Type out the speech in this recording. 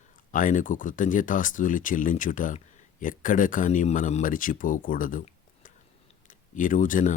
ఆయనకు కృతజ్ఞతాస్తుతులు చెల్లించుట ఎక్కడ కానీ మనం మరిచిపోకూడదు. ఈ రోజున.